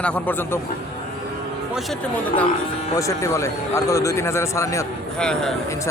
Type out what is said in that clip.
এখন পর্যন্ত? 65 মতো দাম। 65 বলে। আর কত, 2-3 হাজারের ছাড়া নিয়ত? হ্যাঁ।